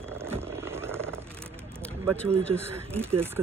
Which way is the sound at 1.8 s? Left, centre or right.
Centre.